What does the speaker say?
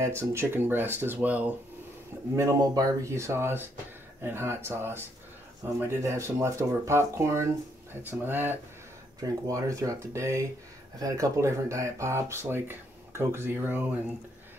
Had some chicken breast as well. Minimal barbecue sauce and hot sauce. I did have some leftover popcorn. Had some of that. Drink water throughout the day. I've had a couple different diet pops like Coke Zero and